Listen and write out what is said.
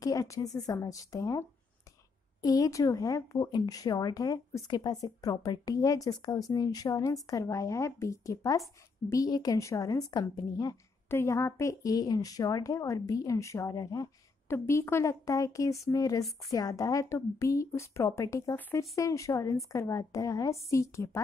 कि अच्छे से समझते हैं। ए जो है वो इंश्योर्ड है, उसके पास एक प्रॉपर्टी है जिसका उसने इंश्योरेंस करवाया है बी के पास। बी एक इंश्योरेंस कंपनी है, तो यहाँ पे ए इंश्योर्ड है और बी इंश्योरर है। तो बी को लगता है कि इसमें रिस्क ज़्यादा है, तो बी उस प्रॉपर्टी का फिर से इंश्योरेंस करवाता है सी के पास।